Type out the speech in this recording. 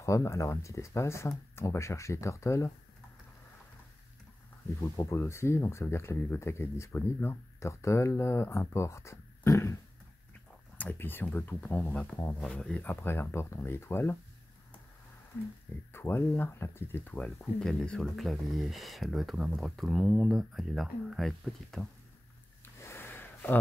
From, alors un petit espace, on va chercher Turtle. Il vous le propose aussi, donc ça veut dire que la bibliothèque est disponible. Turtle, importe. Et puis si on veut tout prendre, on va prendre, et après importe, on met étoile. Étoile, la petite étoile, couque, elle est sur le clavier, elle doit être au même endroit que tout le monde, elle est là, elle est petite. Hein.